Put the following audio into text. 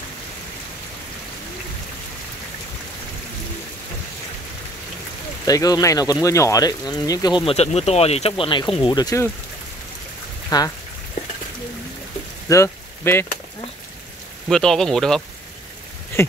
Đấy, cái hôm nay nó còn mưa nhỏ đấy, những cái hôm mà trận mưa to thì chắc bọn này không ngủ được chứ. Hả? Dơ, B. Mưa to có ngủ được không?